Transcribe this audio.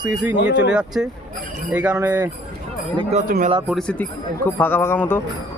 কিছুই নিয়ে চলে যাচ্ছে। এই কারণে দেখতে পাচ্ছ মেলার পরিস্থিতি খুব ফাঁকা ফাঁকা মতো।